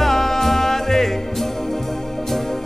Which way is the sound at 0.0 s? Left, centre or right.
Centre.